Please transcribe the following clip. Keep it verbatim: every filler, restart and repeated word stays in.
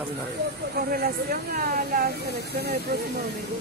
Abinader. Con relación a las elecciones del próximo domingo,